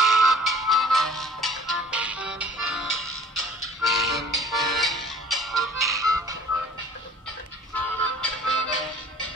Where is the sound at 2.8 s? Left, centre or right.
Left.